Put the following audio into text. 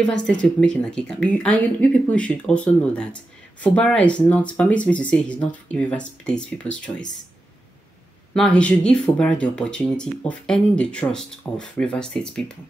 Rivers State people making a kick. And you people should also know that Fubara is not, permit me to say, he's not Rivers State people's choice. Now, he should give Fubara the opportunity of earning the trust of Rivers State people.